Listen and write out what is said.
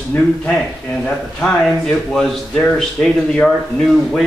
New tank, and at the time it was their state-of-the-art new way.